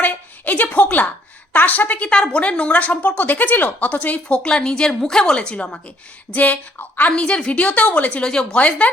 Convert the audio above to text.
এই যে ফোকলা, তার সাথে কি তার বোনের নোংরা সম্পর্ক দেখেছিল? অথচ এই ফোকলা নিজের মুখে বলেছিল আমাকে যে, আর নিজের ভিডিওতেও বলেছিল যে ভয়েস দেন।